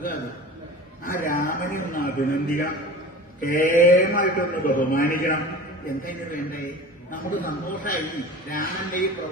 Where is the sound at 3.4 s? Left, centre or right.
Left.